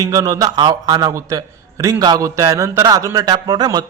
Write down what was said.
Ring ಅನ್ನೋದನ್ನ on ಆಗುತ್ತೆ, ring ಆಗುತ್ತೆ. ನಂತರ ಅದ್ರ ಮೇಲೆ ಟ್ಯಾಪ್ ಮಾಡಿದ್ರೆ ಮತ್ತೆ.